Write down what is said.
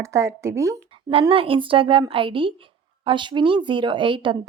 ಮಾಡ್ತಾ ಇರ್ತೀವಿ. ನನ್ನ ಇನ್ಸ್ಟಾಗ್ರಾಮ್ ID ashwini08 ಅಂತ.